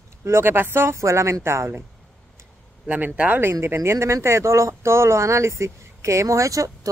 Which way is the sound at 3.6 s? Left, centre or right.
Right.